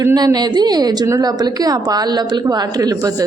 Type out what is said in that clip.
జున్ను అనేది జున్ను లోపలికి ఆ పాలు లోపలికి వాటర్ వెళ్ళిపోతుంది.